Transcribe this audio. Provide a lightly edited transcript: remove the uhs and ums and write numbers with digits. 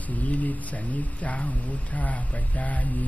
สีลิสนิจจังวุธาปจาย